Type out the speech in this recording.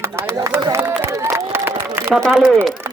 Tatali.